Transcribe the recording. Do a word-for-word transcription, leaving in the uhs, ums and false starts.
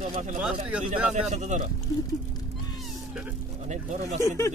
মাশাআল্লাহ, দুইটা মাছ একসাথে ধরো, অনেক বড় মাছ কিন্তু।